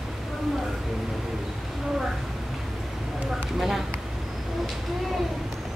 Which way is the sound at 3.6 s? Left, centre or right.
Centre.